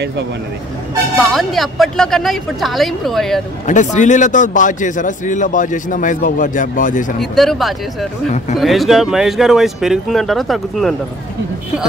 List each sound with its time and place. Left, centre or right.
1.2 s speech: centre
3.6 s a man's voice: left
7.3 s speech: centre